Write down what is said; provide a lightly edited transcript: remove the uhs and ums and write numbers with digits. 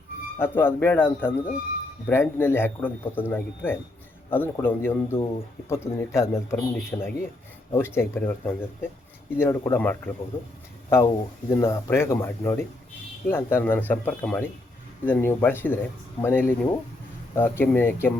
ಅಥವಾ ಅದು ಬೇಡ ಅಂತಂದರೆ ಬ್ರ್ಯಾಂಡಿನಲ್ಲಿ ಹಾಕ್ಕೊಡೋದು 21 ದಿನ ಆಗಿಟ್ಟರೆ ಅದನ್ನು ಕೂಡ ಒಂದು 21 ದಿನ ಇಟ್ಟಾದಮೇಲೆ ಪರ್ಮಿಟೇಷನ್ ಆಗಿ ಔಷಧಿಯಾಗಿ ಪರಿವರ್ತನೆ ಹೊಂದಿರುತ್ತೆ. ಇದೆರಡು ಕೂಡ ಮಾಡ್ಕೊಳ್ಬೋದು. ತಾವು ಇದನ್ನು ಪ್ರಯೋಗ ಮಾಡಿ ನೋಡಿ, ಇಲ್ಲ ಅಂತ ನನ್ನ ಸಂಪರ್ಕ ಮಾಡಿ. ಇದನ್ನು ನೀವು ಬಳಸಿದರೆ ಮನೆಯಲ್ಲಿ ನೀವು ಕೆಮ್ಮು.